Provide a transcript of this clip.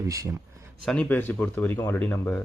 விஷயம். சனி பெயர்ச்சி பொறுத்த வரைக்கும் ஆல்ரெடி நம்ம